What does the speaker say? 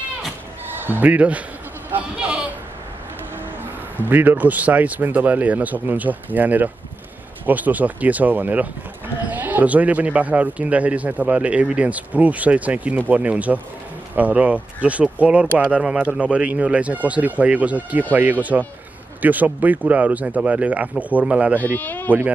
ब्रिडरको size पनि तपाईहरुले हेर्न सक्नुहुन्छ यहाँनिर कस्तो छ के छ भनेर। र जहिले पनि बाख्राहरू किन्दाखेरि चाहिँ तपाईहरुले एभिडेन्स प्रुफ सहित चाहिँ किन्नुपर्ने हुन्छ। र जस्तो कलरको आधारमा मात्र नभएर यिनीहरूलाई चाहिँ कसरी खुवाइएको छ, के खुवाइएको छ, त्यो सबै कुराहरू चाहिँ तपाईहरुले आफ्नो खोरमा लाँदाखेरि भोलि बिहान।